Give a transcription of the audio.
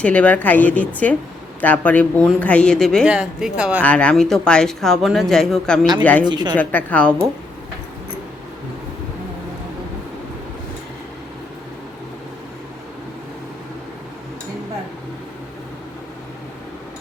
ছেলে এবার খাইয়ে দিচ্ছে, তারপরে বোন খাইয়ে দেবে। আর আমি তো পায়েস খাওয়াবো না, যাই হোক আমি যাই হোক কিছু একটা খাওয়াবো।